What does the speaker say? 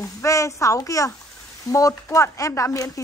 V6 kia. Một cuộn em đã miễn phí.